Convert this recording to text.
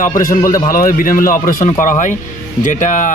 Operation বলতে ভালোভাবে বিনামূল্যে অপারেশন করা হয়, যেটা।